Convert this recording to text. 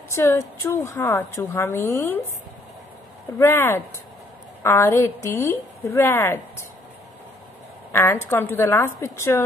Chuha. Chuha means rat. R-A-T, rat. And come to the last picture.